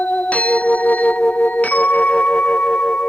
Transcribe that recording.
(no speech)